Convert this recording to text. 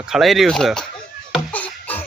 ખળાઈ રહ્યું છે.